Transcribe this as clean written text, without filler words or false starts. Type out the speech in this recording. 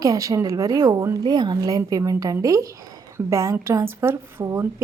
Cash on delivery, only online payment అండి. Bank transfer, PhonePe.